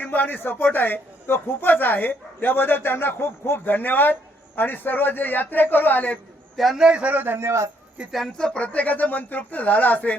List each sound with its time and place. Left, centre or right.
0.0 s a man's voice: left
6.6 s a man's voice: centre
6.8 s speech: centre
7.3 s a man's voice: right
8.1 s speech: centre
8.6 s a man's voice: left